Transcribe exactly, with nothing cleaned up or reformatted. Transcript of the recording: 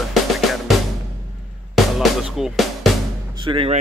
Academy. I love the school. Shooting range.